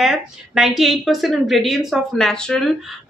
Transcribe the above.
है 98% ingredients of natural.